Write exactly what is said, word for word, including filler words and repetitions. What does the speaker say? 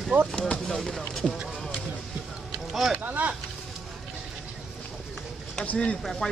Tốt. Thôi, ra ra. Em xin quay.